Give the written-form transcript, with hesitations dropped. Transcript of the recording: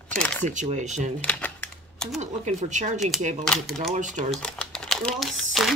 type situation. I'm not looking for charging cables at the dollar stores. They're all so